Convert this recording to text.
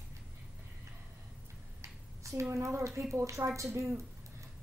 See, when other people try to do